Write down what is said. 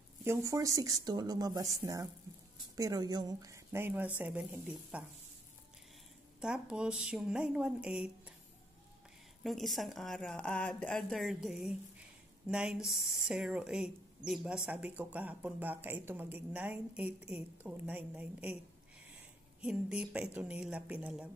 Yung 462 lumabas na, pero yung 917 hindi pa. Tapos, yung 918, nung isang araw, the other day, 908, diba? Sabi ko kahapon, baka ito maging 988 o 998. Hindi pa ito nila pinalabas.